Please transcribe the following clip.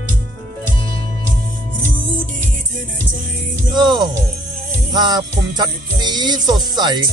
โอ้โห ภาพคมชัดสีสดใส